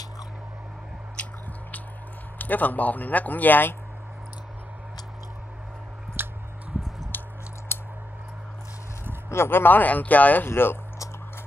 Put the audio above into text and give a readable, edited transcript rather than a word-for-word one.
Cái phần bột này nó cũng dai. Nhưng cái món này ăn chơi thì được.